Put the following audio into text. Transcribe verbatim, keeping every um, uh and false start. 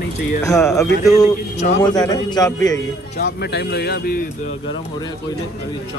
नहीं चाहिए। हाँ, अभी तो मोमोज आ रहे हैं, चाप भी आई है। चाप में टाइम लगेगा, अभी गर्म हो रहे हैं कोयले, अभी।